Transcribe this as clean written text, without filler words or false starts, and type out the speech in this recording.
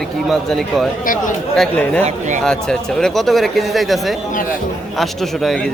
কি মাছ জানি কয়, কাকলাই না? আচ্ছা আচ্ছা, ওটা কত করে কেজি চাইতেছে? 800 টাকা কেজি।